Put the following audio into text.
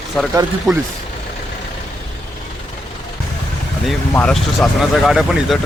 सरकार की पोलीस? आणि महाराष्ट्र शासनाच्या गाड्या पण इथं.